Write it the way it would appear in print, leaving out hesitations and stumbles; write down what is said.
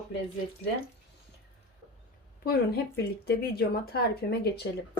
Lezzetli. Buyurun hep birlikte videoma, tarifime geçelim.